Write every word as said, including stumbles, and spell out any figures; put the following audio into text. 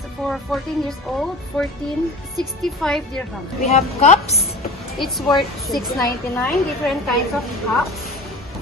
For fourteen years old, fourteen sixty-five dirham. We have cups. It's worth six ninety-nine. Different kinds of cups.